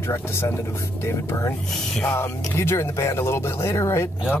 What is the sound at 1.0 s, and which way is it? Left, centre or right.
Speech, left.